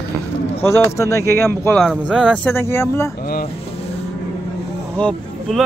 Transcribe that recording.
Qozog'istondan kelgan buqalarimiz, ha? Rossiyadan kelgan bular? Ha. Xo'p, bular.